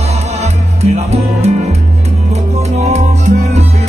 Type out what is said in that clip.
El amor no conoce el